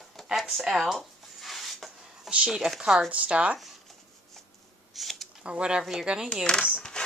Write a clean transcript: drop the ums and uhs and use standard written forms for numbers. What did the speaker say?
XL, a sheet of cardstock, or whatever you're going to use.